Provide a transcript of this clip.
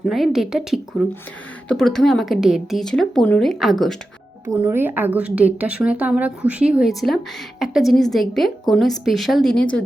আপনার এই ডেটটা ঠিক করুন। তো প্রথমে আমাকে ডেট দিয়েছিল 15ই আগস্ট। 15ই আগস্ট ডেটটা শুনে তো আমরা খুশি হয়েছিলাম। একটা জিনিস দেখবে, কোনো স্পেশাল দিনে যদি